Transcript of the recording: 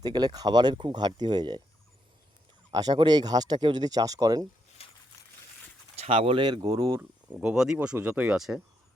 গেলে খাবারের খুব ঘাটতি হয়ে যায়। আশা করি এই ঘাসটা কেউ যদি চাষ করেন, ছাগলের, গরুর, গবাদি পশু যতই আছে।